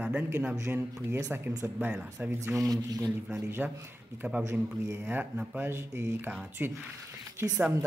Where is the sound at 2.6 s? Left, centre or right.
Right.